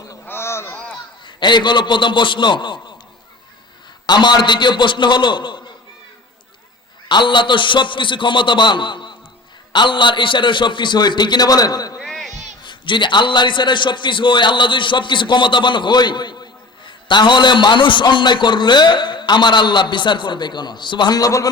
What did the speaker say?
এই হলো প্রথম প্রশ্ন। আমার দ্বিতীয় প্রশ্ন হলো, আল্লাহ তো সবকিছু ক্ষমতাবান, আল্লাহর ইশারায় সবকিছু হয়, ঠিক কিনা বলেন? যদি আল্লাহর ইশারায় সবকিছু হয়, আল্লাহ যদি সবকিছু ক্ষমতাবান হয়, তাহলে মানুষ অন্যায় করলে আমার আল্লাহ বিচার করবে কেন? সুবহানাল্লাহ বলবেন।